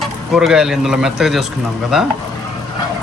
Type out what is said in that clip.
కూరగాయలు ఇందులో మెత్తగా చేసుకున్నాం కదా.